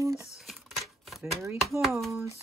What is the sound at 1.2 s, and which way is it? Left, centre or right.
Speech, right.